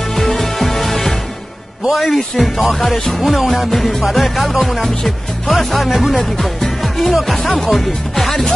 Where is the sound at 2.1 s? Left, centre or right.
Centre.